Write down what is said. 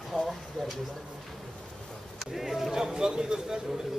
Hocam uzatma gösterdim mi?